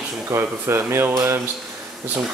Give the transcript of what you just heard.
Some koi prefer mealworms, and some